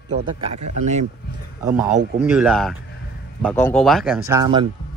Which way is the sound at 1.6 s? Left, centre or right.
Centre.